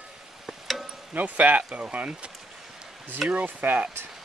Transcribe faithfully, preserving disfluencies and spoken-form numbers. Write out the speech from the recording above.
No fat though, hun. Zero fat.